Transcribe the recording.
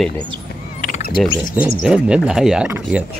ले ले ले ले ले ले ले, ले यार, ये।